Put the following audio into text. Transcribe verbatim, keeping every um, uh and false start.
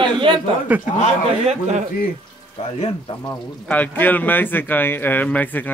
Calienta. Ah, calienta. Sí, calienta más uno. Aquí el Mexican, el Mexican.